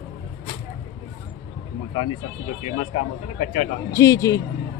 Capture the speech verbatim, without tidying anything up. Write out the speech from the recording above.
मुल्तानी सबसे जो फेमस काम होता है ना, कच्चा काम। जी जी।